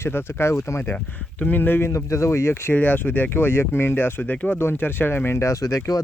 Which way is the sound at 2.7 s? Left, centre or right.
Left.